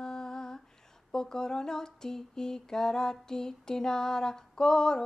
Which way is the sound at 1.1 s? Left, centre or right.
Centre.